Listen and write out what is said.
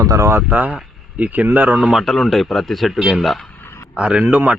తర్వాత ఈ కింద రెండు మట్టలు ఉంటాయి ప్రతి చెట్టు కింద. ఆ రెండు.